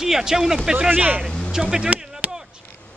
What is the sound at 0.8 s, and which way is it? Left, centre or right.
Speech, right.